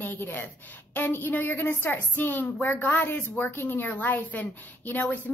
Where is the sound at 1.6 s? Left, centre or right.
Left.